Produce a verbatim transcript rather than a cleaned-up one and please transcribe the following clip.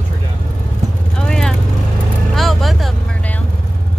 Oh yeah. Oh, both of them are down.